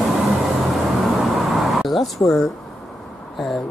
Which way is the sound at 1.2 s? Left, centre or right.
Centre.